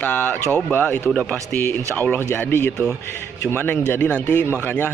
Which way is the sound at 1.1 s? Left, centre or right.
Centre.